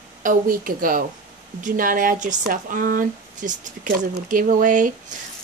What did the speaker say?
A week ago. Do not add yourself on just because of a giveaway.